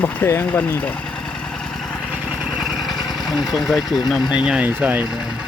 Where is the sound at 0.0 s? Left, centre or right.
Left.